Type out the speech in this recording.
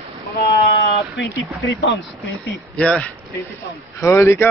Mga 23 pounds, 20. Yeah. 20 pounds. Holy cow.